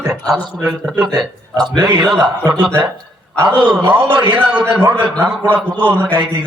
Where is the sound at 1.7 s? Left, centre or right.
Right.